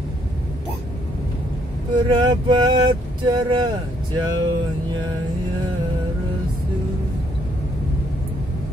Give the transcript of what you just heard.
Berapa jarak jauhnya ya Rasul?